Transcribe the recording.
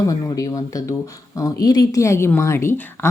ಒಡೆಯುವಂಥದ್ದು, ಈ ರೀತಿಯಾಗಿ ಮಾಡಿ.